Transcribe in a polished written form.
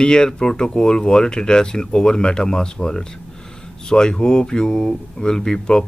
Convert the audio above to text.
Near Protocol wallet address in our MetaMask wallets. So I hope you will be